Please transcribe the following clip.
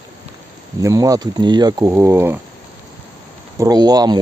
Нема тут ніякого проламу.